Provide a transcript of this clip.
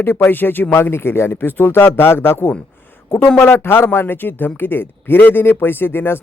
पैशाची मागणी केली आणि पिस्तूलचा धाक दाखवून कुटुंबाला ठार मारण्याची धमकी देत फिर्यादीने पैसे देण्यास.